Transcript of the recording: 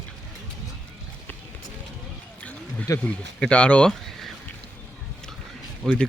ওইটা তুলবে। এটা আরও ওই দিক।